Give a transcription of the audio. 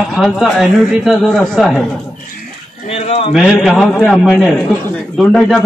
खालचा ॲन्युटीचा जो रस्ता आहे मेहरगाव ते अंमळनेर, तो दोंडाईचा.